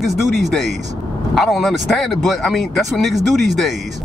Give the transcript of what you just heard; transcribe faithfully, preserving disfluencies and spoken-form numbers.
Niggas do these days. I don't understand it, but I mean, that's what niggas do these days.